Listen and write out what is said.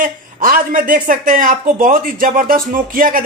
आज मैं देख सकते हैं आपको बहुत ही जबरदस्त नोकिया का।